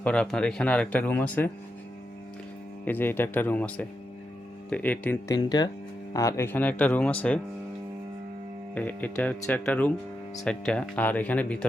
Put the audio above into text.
পর আপনার এখানে আরেকটা রুম আছে, এই যে এটা একটা রুম আছে। তো এই তিনটা, আর এখানে একটা রুম আছে, এটা হচ্ছে একটা রুম সাইডটা। আর এখানে ভিতরে।